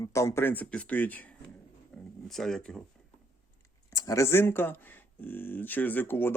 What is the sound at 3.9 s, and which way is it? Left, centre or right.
Speech, left.